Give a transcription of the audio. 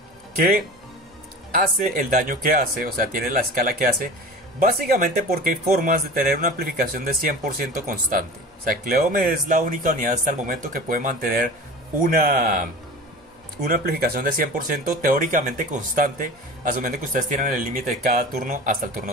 Que hace el daño que hace, o sea, tiene la escala que hace, básicamente porque hay formas de tener una amplificación de 100% constante. O sea, Cleome es la única unidad hasta el momento que puede mantener una amplificación de 100% teóricamente constante, asumiendo que ustedes tienen el límite de cada turno hasta el turno.